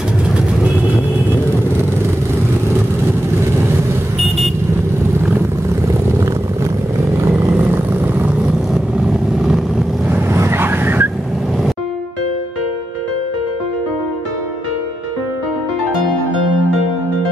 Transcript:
(no speech)